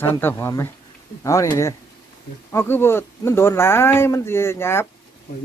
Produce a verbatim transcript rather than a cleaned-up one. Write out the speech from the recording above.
ท่านตะหอมไหมเอานี่ดิ เอาคือบ่มันโดนหลายมันสิหยาบ